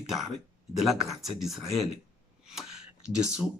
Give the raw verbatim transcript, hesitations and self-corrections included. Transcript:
Della grazia di Israele. Gesù.